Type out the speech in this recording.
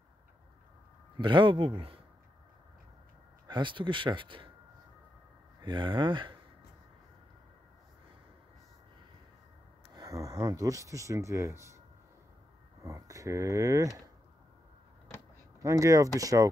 Bravo, Bubu. Hast du geschafft. Ja. Aha, durstig sind wir jetzt. Okay. Dann geh auf die Schaukel.